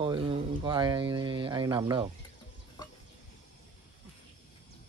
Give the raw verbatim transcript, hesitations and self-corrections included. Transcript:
Thôi, có ai ai nằm đâu.